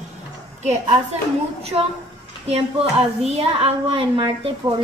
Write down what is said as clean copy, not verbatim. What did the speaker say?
Que hace mucho tiempo había agua en Marte por.